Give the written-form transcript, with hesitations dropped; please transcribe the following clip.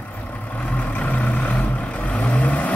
(no speech)